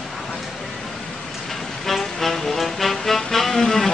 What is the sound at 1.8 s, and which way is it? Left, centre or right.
Music, centre.